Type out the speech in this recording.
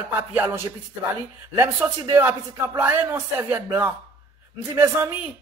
Papye a lonje pitit la ba li. Lè m soti deyò a pitit lan plwaye nan yon sèvyèt blan. M di mezanmi.